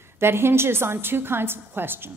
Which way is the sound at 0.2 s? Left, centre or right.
Right.